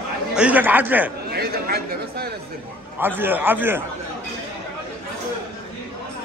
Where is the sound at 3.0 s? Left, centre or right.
Centre.